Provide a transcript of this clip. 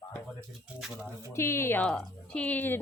ที่